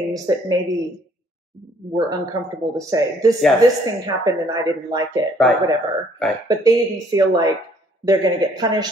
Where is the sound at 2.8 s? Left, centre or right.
Centre.